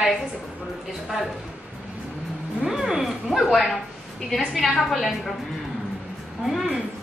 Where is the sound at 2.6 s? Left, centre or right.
Centre.